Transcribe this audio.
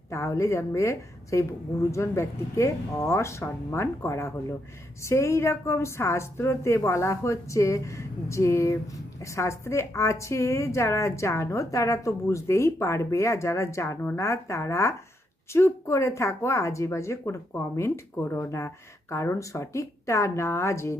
তাহলে জানবে সেই গুরুজন ব্যক্তিকে অসম্মান করা হলো। সেই রকম শাস্ত্রতে বলা হচ্ছে যে শাস্ত্রে আছে, যারা জানো তারা তো বুঝতেই পারবে, আর যারা জানো না তারা চুপ করে থাকো, আজে বাজে কোনো কমেন্ট করো না, কারণ সঠিকটা না জেনে।